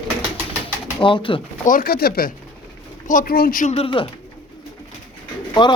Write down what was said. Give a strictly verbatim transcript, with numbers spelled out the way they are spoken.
Altı. Arka tepe. Patron çıldırdı.